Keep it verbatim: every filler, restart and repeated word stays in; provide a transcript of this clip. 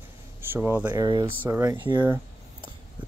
Show all the areas. So right here, the